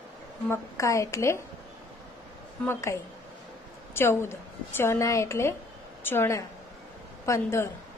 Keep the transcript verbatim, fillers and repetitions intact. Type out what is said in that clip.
Mecca એટલે મકાઈ. ચૌદ, ચના એટલે ચણા. પંદર.